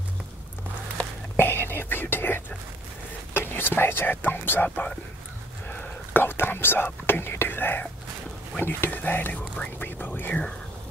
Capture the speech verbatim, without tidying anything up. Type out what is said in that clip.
And if you did, can you smash that thumbs up button? Go thumbs up. Can you do that? When you do that, it will bring people here.